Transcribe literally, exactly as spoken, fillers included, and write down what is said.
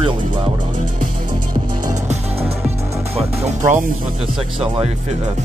Really loud on it. But no problems with this X L I uh,